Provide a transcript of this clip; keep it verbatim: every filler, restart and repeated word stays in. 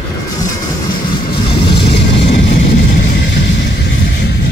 (no speech)